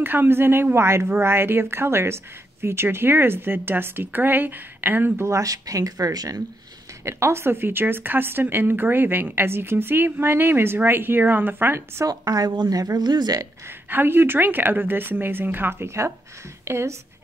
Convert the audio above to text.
Comes in a wide variety of colors. Featured here is the dusty gray and blush pink version. It also features custom engraving. As you can see, my name is right here on the front, so I will never lose it. How you drink out of this amazing coffee cup is